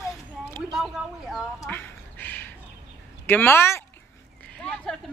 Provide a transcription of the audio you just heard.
We both go with, Good morning.